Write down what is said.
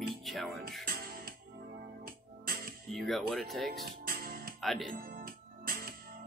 Beat challenge. You got what it takes? I did.